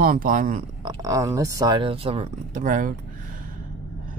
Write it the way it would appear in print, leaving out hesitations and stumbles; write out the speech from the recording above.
Hump on this side of the road.